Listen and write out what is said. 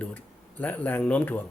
ดูดและแรงโน้มถ่วง